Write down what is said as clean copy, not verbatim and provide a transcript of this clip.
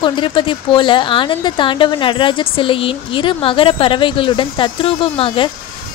கொண்டிருப்பதைப் போல ஆனந்த தாண்டவ நடராஜர் சிலையின் இரு மகர பறவைகளுடன் தத்ரூபமாக.